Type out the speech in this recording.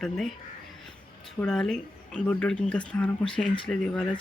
ఉంటుంది, చూడాలి. బుడ్డోడికి ఇంకా స్నానం కూడా చేయించలేదు ఇవాళ.